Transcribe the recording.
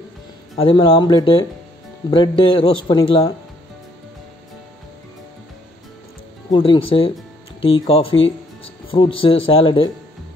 அதே மாதிரி omelette, bread roast பண்ணிக்கலாம். Cool drinks, tea, coffee, fruits, salad.